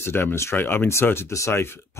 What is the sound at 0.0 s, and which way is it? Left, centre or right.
Speech, left.